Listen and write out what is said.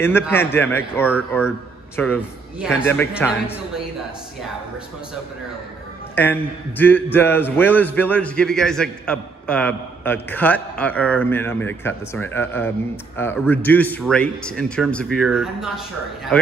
In the pandemic or sort of pandemic time. Pandemic delayed us. Yeah, we were supposed to open earlier. And does Whalers Village give you guys a cut, or I mean a cut, that's all right, a reduced rate in terms of your... I'm not sure.